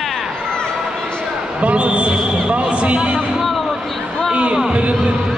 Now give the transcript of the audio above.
Балл синий и.